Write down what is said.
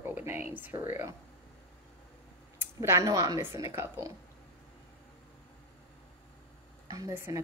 With names, for real. But I know I'm missing a couple. I'm missing a